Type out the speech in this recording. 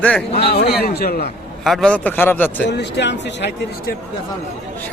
হাট বাজার তো খারাপ যাচ্ছে। 40টা আনছি, 37টা বেচা হয়েছে।